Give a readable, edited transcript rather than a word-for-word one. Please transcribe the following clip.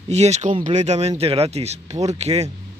Y es completamente gratis. ¿Por qué?